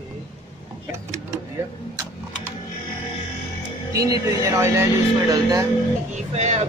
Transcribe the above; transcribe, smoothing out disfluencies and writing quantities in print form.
3 litre engine oil है जो इसमें डलता है। है।